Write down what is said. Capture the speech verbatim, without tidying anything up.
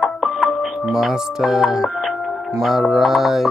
Master, my right.